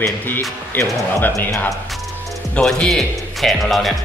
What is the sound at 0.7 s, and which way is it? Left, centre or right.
Speech, left.